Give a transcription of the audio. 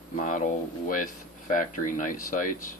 model with factory night sights.